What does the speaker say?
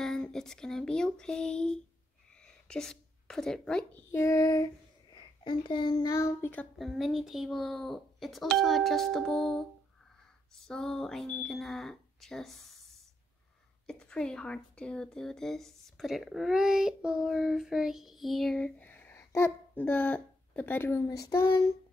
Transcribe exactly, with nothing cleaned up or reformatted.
And it's gonna be okay. Just put it right here. And then now we got the mini table. It's also adjustable. So I'm gonna just, it's pretty hard to do this. Put it right over here. That the, the bedroom is done.